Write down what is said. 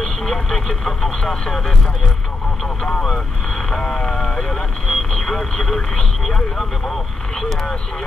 Signal, t'inquiète pas pour ça, c'est un détail. Tant qu'on t'entend, il y en a qui veulent du signal, là, mais bon, tu sais, un signal.